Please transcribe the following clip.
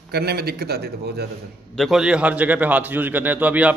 करने में दिक्कत आती है तो बहुत ज़्यादा सर। देखो जी, हर जगह पे हाथ यूज करने हैं, तो अभी आप।